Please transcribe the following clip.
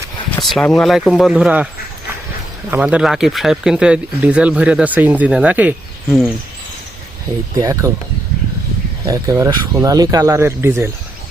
আসসালামু আলাইকুম বন্ধুরা, আমাদের রাকিব সাহেব কিন্তু ডিজেল ভরে দিচ্ছে ইঞ্জিনে নাকি? এই দেখো, একেবারে সোনালি কালারের ডিজেল।